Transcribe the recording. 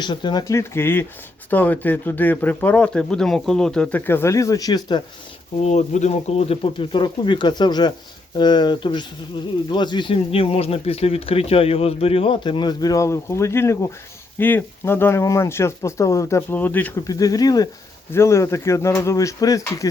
Вішати на клітки і ставити туди препарати. Будемо колоти таке залізо чисте. От, будемо колоти по 1,5 кубіка. Це вже тобто 28 днів можна після відкриття його зберігати. Ми зберігали в холодильнику. І на даний момент зараз поставили в теплу водичку, підігріли. Взяли отакий одноразовий шприц, тільки.